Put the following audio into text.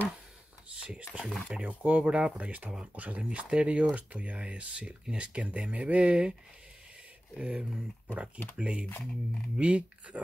Sí, esto es el Imperio Cobra, por ahí estaban cosas del misterio. Esto ya es el Kinesken DMB. Por aquí Play Big.